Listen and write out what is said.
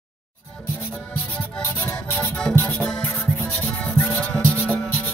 (no speech)